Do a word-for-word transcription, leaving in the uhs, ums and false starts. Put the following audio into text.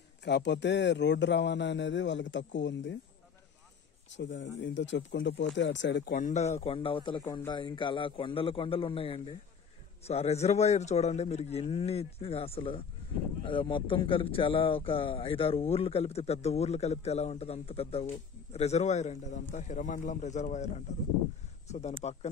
కాకపోతే రోడ్డు రవాణా అనేది వాళ్ళకి తక్కువ ఉంది. సో దీంతో చెప్పుకుంటూ పోతే అటు సైడ్ కొండ, కొండ అవతల కొండ, ఇంకా అలా కొండలు కొండలు ఉన్నాయండి. సో ఆ రిజర్వాయర్ చూడండి మీరు, ఎన్ని అసలు అది మొత్తం కలిపి చాలా ఒక ఐదారు ఊర్లు కలిపితే, పెద్ద ఊర్లు కలిపితే ఎలా ఉంటుంది, అంత పెద్ద రిజర్వాయర్ అండి అదంతా. హిరమండలం రిజర్వాయర్ అంటారు. సో దాని పక్కన.